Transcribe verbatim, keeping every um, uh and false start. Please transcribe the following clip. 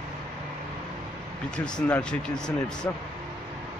Bitirsinler, çekilsin hepsi.